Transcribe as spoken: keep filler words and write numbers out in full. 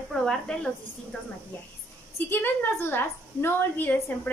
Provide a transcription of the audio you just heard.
Probarte los distintos maquillajes. Si tienes más dudas, no olvides siempre.